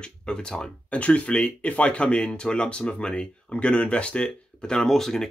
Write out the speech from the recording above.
over time. And truthfully, if I come in to a lump sum of money, I'm going to invest it, but then I'm also going to